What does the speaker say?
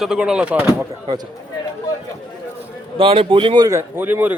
ഗുണമുള്ള സാധനം. ഓക്കെ, വെച്ചോ. ഇതാണ് പുലിമുരുകൻ. പുലിമുരുകൻ.